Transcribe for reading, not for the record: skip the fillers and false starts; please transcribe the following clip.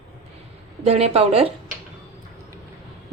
धणे पावडर.